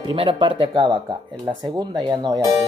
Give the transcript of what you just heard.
Primera parte acaba acá, en la segunda ya no, ya.